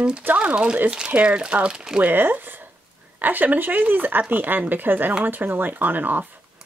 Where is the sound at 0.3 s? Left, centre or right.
Right.